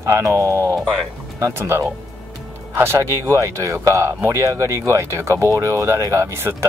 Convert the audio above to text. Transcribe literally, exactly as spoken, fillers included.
あのーはい。なんつうんだろう、はしゃぎ具合というか、盛り上がり具合というか、ボールを誰がミスった。